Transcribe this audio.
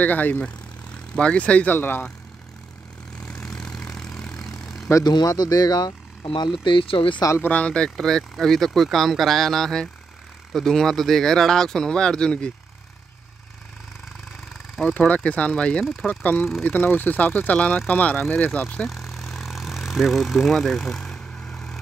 High में, बाकी सही चल रहा है भाई। धुआं तो देगा, मान लो 23-24 साल पुराना ट्रैक्टर है, अभी तक कोई काम कराया ना है तो धुआं तो देगा। रड़ाक सुनो भाई अर्जुन की। और थोड़ा किसान भाई है ना, थोड़ा कम इतना उस हिसाब से चलाना कम आ रहा है मेरे हिसाब से। देखो धुआं देखो।